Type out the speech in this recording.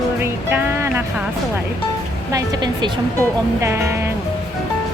ริก้านะคะ สวย ใบจะเป็นสีชมพูอมแดง